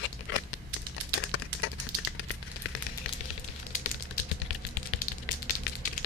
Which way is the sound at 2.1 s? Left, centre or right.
Left.